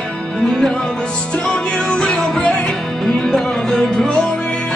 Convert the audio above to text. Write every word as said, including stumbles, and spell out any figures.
Another stone you will break, another glory.